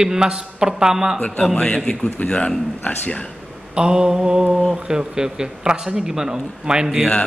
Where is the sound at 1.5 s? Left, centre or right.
Left.